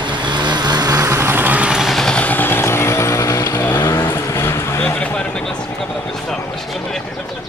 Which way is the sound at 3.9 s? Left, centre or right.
Left.